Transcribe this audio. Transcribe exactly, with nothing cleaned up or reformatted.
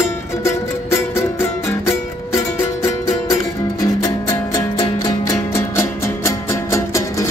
(no speech)